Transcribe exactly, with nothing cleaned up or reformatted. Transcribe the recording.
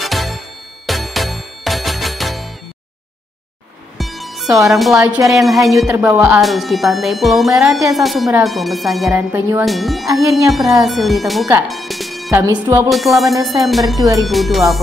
Seorang pelajar yang hanyut terbawa arus di pantai Pulau Merah, Desa Sumberagung, Pesanggaran, Banyuwangi, akhirnya berhasil ditemukan Kamis dua puluh delapan Desember dua ribu dua puluh.